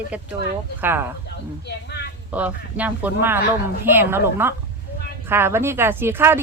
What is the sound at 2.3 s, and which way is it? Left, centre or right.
Speech, centre.